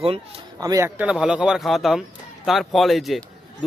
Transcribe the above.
এখন আমি একটানা ভালো খাবার খাওয়াতাম, তার ফল এই যে।